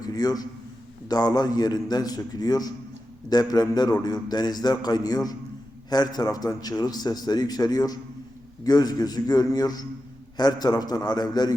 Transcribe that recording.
Dökülüyor, dağlar yerinden sökülüyor, depremler oluyor, denizler kaynıyor, her taraftan çığlık sesleri yükseliyor, göz gözü görmüyor, her taraftan alevler.